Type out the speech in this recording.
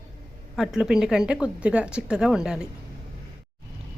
అట్లు పిండి కంటే కొద్దిగా చిక్కగా ఉండాలి.